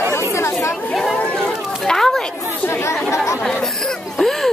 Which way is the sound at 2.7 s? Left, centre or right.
Left.